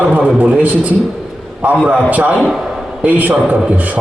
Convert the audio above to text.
ভাবে বলে এসেছি, আমরা চাই এই সরকারকে।